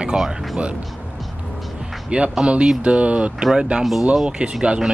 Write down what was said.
Car. But yep, I'm gonna leave the thread down below in case you guys want to.